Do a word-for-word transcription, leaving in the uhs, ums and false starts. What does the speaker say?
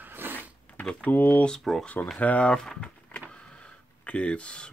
The tools, Proxxon half. Okay, it's